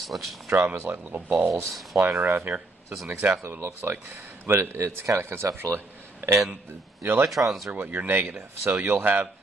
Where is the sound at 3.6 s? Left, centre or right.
Right.